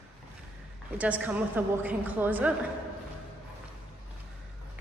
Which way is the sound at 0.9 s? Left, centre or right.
Centre.